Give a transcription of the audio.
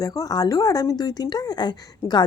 দেখো আলু আর আমি 2-3টা গাজর।